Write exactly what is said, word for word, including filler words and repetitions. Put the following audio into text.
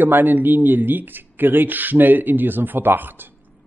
Allgemeinen Linie liegt, gerät schnell in diesen Verdacht.